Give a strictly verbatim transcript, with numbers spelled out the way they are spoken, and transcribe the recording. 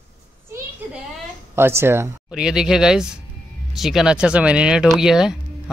अच्छा, और ये देखिए गाइस चिकन अच्छा से मैरिनेट हो गया है।